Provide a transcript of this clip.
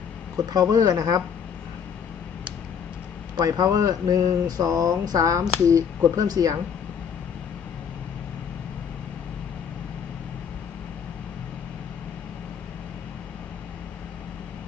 กด power นะครับ ปล่อย power 1 2 3 4 กดเพิ่มเสียง